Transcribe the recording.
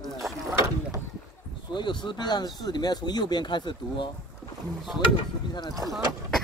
所有石壁上的字，你们要从右边开始读哦。所有石壁上的字。